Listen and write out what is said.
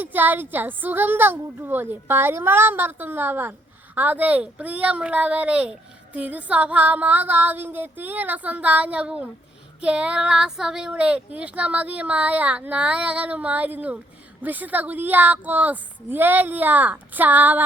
ചാലിച്ച സുഗന്ധം കൂട്ടുപോലെ പരിമളം പറത്തുന്നവർ. അതെ പ്രിയമുള്ളവരെ, തിരുസഭാ മാതാവിന്റെ തീരസന്താനവും കേരള സഭയുടെ തീക്ഷ്ണമതിയുമായ നായകനുമായിരുന്നു വിശുദ്ധ കുര്യാക്കോസ് ഏലിയ. ചാവ.